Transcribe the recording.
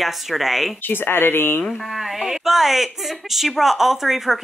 Yesterday. She's editing. Hi. But she brought all three of her